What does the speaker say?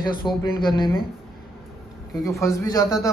100 print करने में, क्योंकि फंस भी जाता था।